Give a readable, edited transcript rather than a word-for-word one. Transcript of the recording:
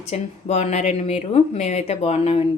బాగున్నారండి మీరు? మేమైతే బాగున్నామండి.